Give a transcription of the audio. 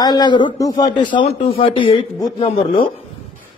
Nagar 247, 248 booth నంబర్లు.